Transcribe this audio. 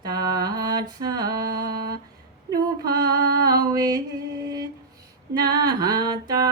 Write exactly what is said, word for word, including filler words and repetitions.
ตัสสะ นุภาเว นะหาตา